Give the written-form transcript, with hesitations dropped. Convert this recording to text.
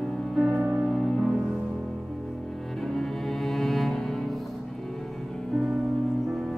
(no speech)